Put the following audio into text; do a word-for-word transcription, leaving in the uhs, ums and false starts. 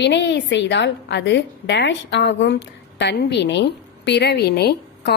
வினையை செய்தால் அது டேஷ் ஆகும். தன்வினை, பிறவினை.